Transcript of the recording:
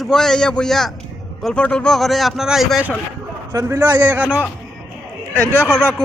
বয় আইয়া বইয়া গল্প টল্প করে। আপনারা আইবাই শনবিলো আইয়া এখানে এনজয় করবা।